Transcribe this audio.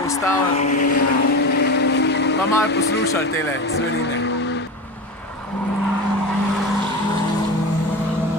Ustavili pa malo poslušali tele zverine.